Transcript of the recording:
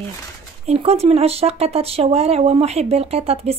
إن كنت من عشاق قطط الشوارع ومحبي القطط.